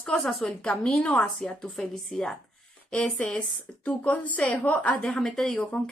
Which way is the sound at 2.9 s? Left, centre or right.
Left.